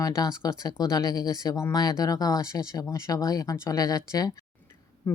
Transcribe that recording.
Dance করছে, ক্ষুধা লেগে গেছে এবং মায়েদেরও খাওয়া শেষ এবং সবাই এখন চলে যাচ্ছে।